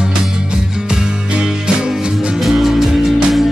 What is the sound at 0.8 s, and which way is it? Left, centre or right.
Music, right.